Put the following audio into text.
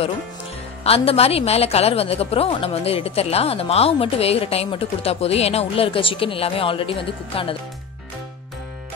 வரும். அந்த மாதிரி மேலே கலர் வந்ததுக்கப்புறம் நம்ம வந்து எடுத்துடலாம். அந்த மாவு மட்டும் வேகிற டைம் மட்டும் கொடுத்தா போதும். ஏன்னா உள்ளே இருக்க சிக்கன் எல்லாமே ஆல்ரெடி வந்து குக் ஆனது.